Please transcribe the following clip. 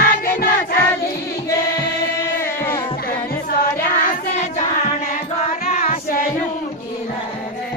न चली गे। तन सोर्या से जाने गोरा शयूं की।